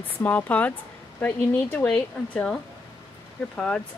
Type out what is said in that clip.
Small pods, but you need to wait until your pods